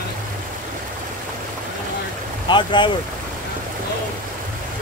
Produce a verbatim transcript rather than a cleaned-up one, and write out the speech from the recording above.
Hard driver.